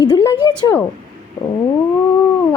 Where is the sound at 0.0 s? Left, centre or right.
Centre.